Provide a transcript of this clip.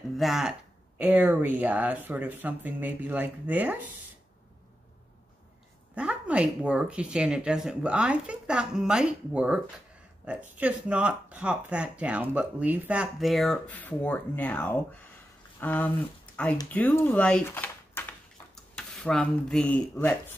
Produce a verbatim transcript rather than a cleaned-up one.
that area, sort of something maybe like this. That might work. You see, and it doesn't, I think that might work. Let's just not pop that down, but leave that there for now. Um, I do like from the Let's